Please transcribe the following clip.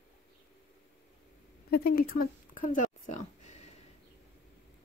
I think it comes out so.